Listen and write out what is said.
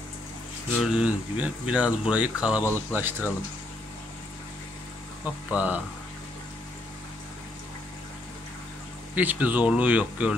Gördüğünüz gibi biraz burayı kalabalıklaştıralım. Hoppa. Hiçbir zorluğu yok.